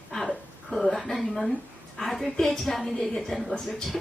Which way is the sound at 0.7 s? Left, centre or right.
Centre.